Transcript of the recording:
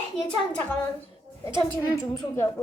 예찬 잠깐만. 예찬 TV 좀 소개하고.